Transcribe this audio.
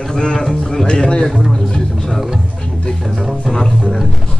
عيط ليا قبل ما تمشي تما. ان شاء الله. باش نديك أنا ونعرف الدراري.